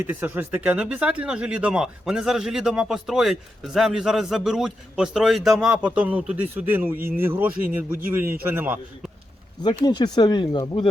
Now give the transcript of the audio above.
Щось таке. Не обов'язково жилі дома. Вони зараз жилі дома построять, землю зараз заберуть, построять дома, потім, ну, туди-сюди, ну і ні грошей, ні будівель, нічого нема. Закінчиться війна, буде.